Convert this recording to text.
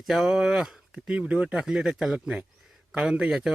याच्यावर किती व्हिडिओ टाकले तर चालत नाही, कारण तर याच्यावर.